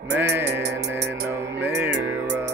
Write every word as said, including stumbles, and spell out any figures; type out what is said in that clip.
Man in the mirror.